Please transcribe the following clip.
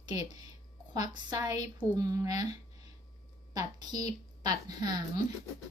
เกล็ดควักไส้พุงนะ ตัดคีบตัดหาง